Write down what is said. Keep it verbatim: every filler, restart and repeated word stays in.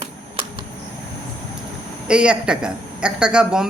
এই এক টাকা, এক টাকা। বম্বে।